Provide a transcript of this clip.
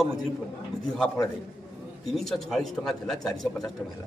ମଜୁରୀ ବୃଦ୍ଧି ହେବା ଫଳରେ 346 ଟଙ୍କା ଥିଲା, 450 ଟଙ୍କା ହେଲା।